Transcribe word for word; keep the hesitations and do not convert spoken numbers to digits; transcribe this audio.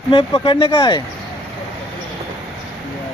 में पकड़ने का है।